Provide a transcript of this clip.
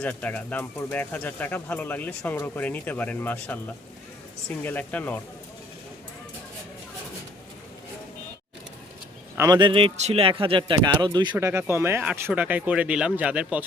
1000 টাকা দাম পড়বে, 1000 টাকা। ভালো লাগলে সংগ্রহ করে নিতে পারেন মাশাআল্লাহ। সিঙ্গেল একটা নর। আমাদের রেট ছিল 1000 টাকা, আরও 200 টাকা কমায় 800 টাকায় করে দিলাম। যাদের পছন্দ।